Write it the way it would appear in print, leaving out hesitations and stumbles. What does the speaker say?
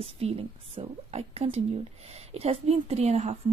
Feeling, so I continued. It has been 3.5